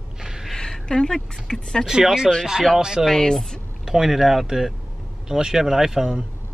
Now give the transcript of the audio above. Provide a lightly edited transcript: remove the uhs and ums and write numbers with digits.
That looks such a weird shadow on my face. She also pointed out that unless you have an iPhone,